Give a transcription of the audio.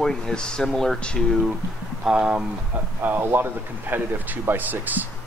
Is similar to a lot of the competitive 2x6.